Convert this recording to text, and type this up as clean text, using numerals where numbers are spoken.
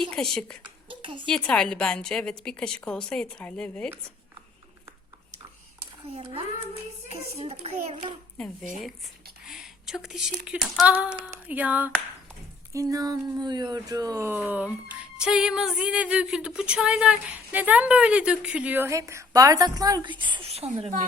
Bir kaşık. Bir kaşık. Yeterli bence. Evet, bir kaşık olsa yeterli. Evet. Koyalım. Kaşığını da koyalım. Evet. Çok teşekkür. Aa ya. İnanmıyorum. Çayımız yine döküldü. Bu çaylar neden böyle dökülüyor hep? Bardaklar güçsüz sanırım.